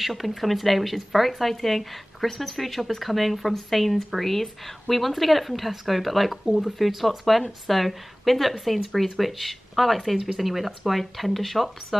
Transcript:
Shopping's coming today, which is very exciting. The Christmas food shop is coming from Sainsbury's. We wanted to get it from Tesco, but like all the food slots went, so we ended up with Sainsbury's, which I like Sainsbury's anyway, that's where I tend to shop. So.